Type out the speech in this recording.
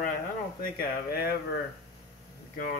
Right, I don't think I've ever gone